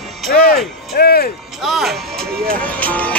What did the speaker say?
Hey, hey, ah.